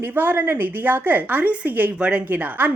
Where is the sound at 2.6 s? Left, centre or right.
Right.